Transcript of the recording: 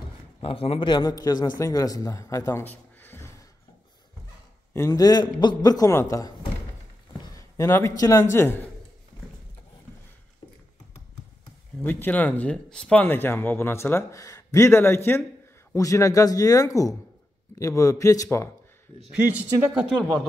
Narxini bir yoqdan o'tkazmasdan ko'rasizlar, aytamiz. Endi bu bir komnata. Yana bu ikkilanchi. Bu ikkilanchi spalna ekan bu obunachilar. Bu yerda lekin o'shina gaz kelgan-ku. Bu pech bor. Pech ichida kotel bor.